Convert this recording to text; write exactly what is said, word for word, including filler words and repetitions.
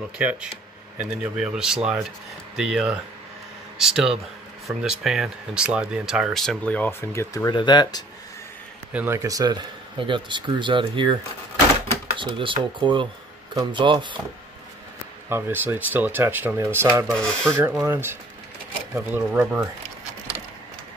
Catch, and then you'll be able to slide the uh, stub from this pan and slide the entire assembly off and get rid of that. And like I said, I got the screws out of here, so this whole coil comes off. Obviously it's still attached on the other side by the refrigerant lines. Have a little rubber.